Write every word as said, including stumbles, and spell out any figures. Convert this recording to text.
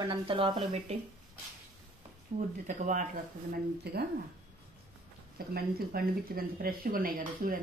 అంత లోపల పెట్టి పూర్తి తక్కువ వాటర్ వస్తుంది మంచిగా. ఒక మంచిగా పండు మిర్చిలు అంత ఫ్రెష్గా ఉన్నాయి కదా చూడండి.